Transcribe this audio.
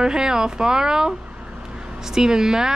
Jorge Alfaro, Steven.